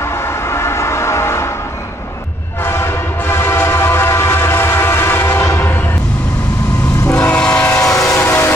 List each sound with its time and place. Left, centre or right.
0.5 s music: left
2.6 s train: left
7.2 s train: centre
7.8 s train: left